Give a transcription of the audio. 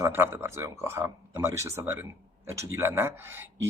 Naprawdę bardzo ją kocha, Marysię Seweryn, czyli Lenę. I